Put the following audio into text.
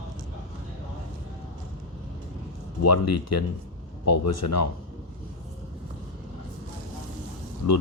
One Legend Professional รุ่น